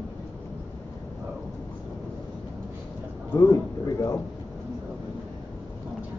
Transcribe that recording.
Boom, there we go.